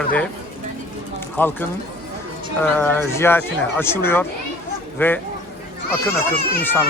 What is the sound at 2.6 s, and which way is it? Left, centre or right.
Speech, centre.